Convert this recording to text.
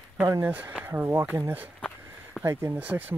Running this, or walking this, hiking the 6